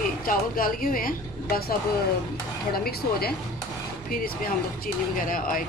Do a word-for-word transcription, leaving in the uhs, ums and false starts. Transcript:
चावल गल गए हुए हैं, बस अब थोड़ा मिक्स हो जाए, फिर इसमें हम लोग चीनी वगैरह ऐड।